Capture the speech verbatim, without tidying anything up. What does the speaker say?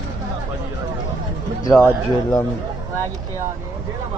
Dariya Jhelum.